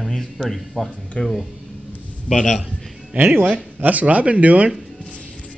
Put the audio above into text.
He's pretty fucking cool. But anyway, that's what I've been doing.